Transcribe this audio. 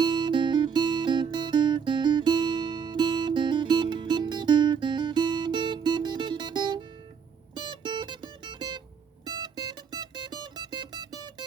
(no speech)